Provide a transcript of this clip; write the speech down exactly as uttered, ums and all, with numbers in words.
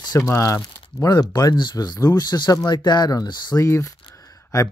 Some, uh, one of the buttons was loose or something like that on the sleeve. I